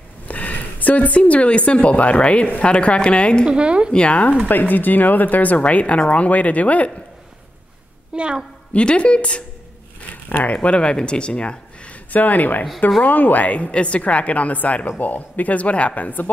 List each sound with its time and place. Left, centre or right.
0.3 s speech: left
3.4 s a woman's voice: right
3.9 s speech: left
4.5 s speech: left
8.1 s a woman's voice: centre
8.7 s speech: left